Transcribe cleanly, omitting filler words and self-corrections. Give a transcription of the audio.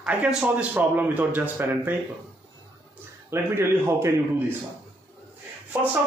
I can solve this problem without just pen and paper. Let me tell you how can you do this one. First of